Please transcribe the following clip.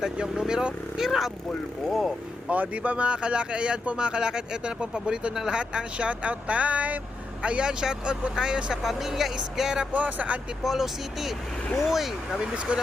Yung numero, i-rumble mo. O, di ba mga kalaki? Ayan po mga kalaki, ito na po ang paborito ng lahat, ang shout out time. Ayan, shout out po tayo sa pamilya Esguerra po sa Antipolo City. Uy, namimiss ko na.